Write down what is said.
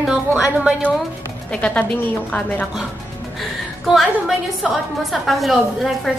No, kung ano man yung... Teka, tabingi yung camera ko. Kung ano man yung suot mo sa pangloob, like for